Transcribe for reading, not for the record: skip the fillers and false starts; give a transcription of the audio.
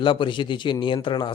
जिल्हा परिषदेचे नियंत्रण.